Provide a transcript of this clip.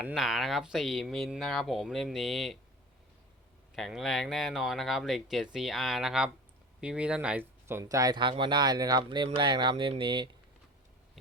หนานะครับ4มิลนะครับผมเล่มนี้ แข็งแรงแน่นอนนะครับเหล็ก 7CR นะครับ พี่ๆท่านไหนสนใจทักมาได้เลยครับ เล่มแรกนะครับเล่มนี้